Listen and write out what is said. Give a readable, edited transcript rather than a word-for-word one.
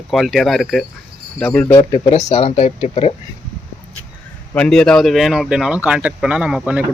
குவாலிட்டியாக தான் இருக்குது. Double door tipper, Salem type tipper. வண்டி ஏதாவது வேணும் அப்படின்னாலும் கான்டாக்ட் பண்ணால் நம்ம பண்ணி.